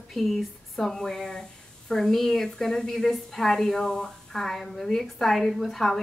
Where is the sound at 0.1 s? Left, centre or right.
Centre.